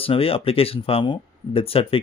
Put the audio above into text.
Application form, death certificate.